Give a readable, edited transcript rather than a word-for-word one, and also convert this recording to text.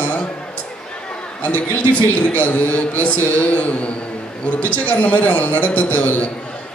அந்த guilty feel இருக்காது. Plus ஒரு பிச்சைக்காரன மாதிரி அவங்களை நடத்த தேவையில்லை.